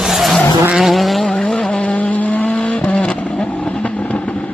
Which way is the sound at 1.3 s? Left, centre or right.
Centre.